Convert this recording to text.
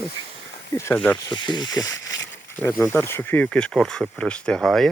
І це дар Софіївки. Видно, дар Софіївки скорше пристигає.